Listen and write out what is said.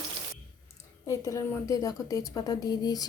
এই তেলের মধ্যে দেখো তেজপাতা দিয়ে দিয়েছি।